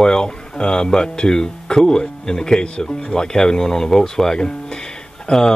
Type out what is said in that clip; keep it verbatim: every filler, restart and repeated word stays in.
Oil, uh, but to cool it in the case of like having one on a Volkswagen. Uh,